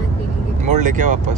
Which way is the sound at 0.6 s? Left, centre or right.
Right.